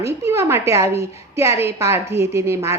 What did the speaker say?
પીવા માટે આવી ત્યારે પારધીએ તેને માર.